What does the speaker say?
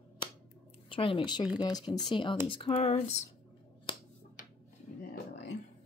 Trying to make sure you guys can see all these cards. Move that out of the way.